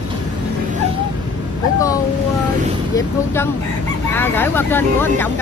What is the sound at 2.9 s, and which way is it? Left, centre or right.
Crowing, centre.